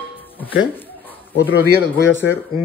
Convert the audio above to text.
¿Ok? Otro día les voy a hacer un